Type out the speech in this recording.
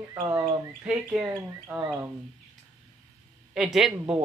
Pekin, it didn't boil.